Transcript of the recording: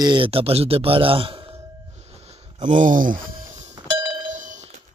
Está pa su te para. Vamos.